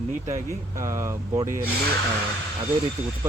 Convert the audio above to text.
ನೀಟಾಗಿ ಬಾಡಿಯಲ್ಲಿ ಅದೇ ರೀತಿ ಉತ್ಪತ್ತಿ.